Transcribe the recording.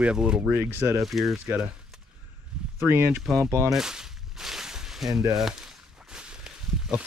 We have a little rig set up here. It's got a 3-inch pump on it and a